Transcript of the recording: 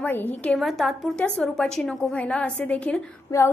ही केवळ तात्पुरत्या स्वरूपाची नको व्हायला, असे देखील.